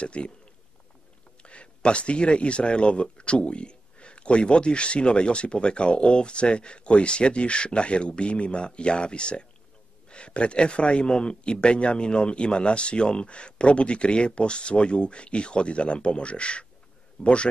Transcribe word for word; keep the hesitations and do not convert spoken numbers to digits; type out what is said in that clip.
Pastire Izraelov, čuj, koji vodiš sinove Josipove kao ovce, koji sjediš na herubimima, javi se. Pred Efraimom i Benjaminom i Manasijom probudi krijepost svoju i hodi da nam pomožeš. Bože,